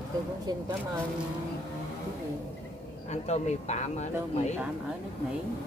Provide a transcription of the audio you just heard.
Tôi cũng xin cảm ơn anh Tommy Phạm ở nước Mỹ. Phạm ở nước Mỹ.